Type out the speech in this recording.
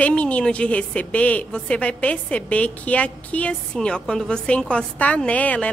Feminino de receber, você vai perceber que aqui assim, ó, quando você encostar nela,